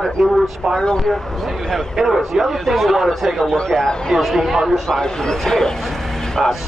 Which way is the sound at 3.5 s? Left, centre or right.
Centre.